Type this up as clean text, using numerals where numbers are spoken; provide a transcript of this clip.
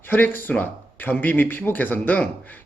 혈액순환, 변비 및 피부 개선 등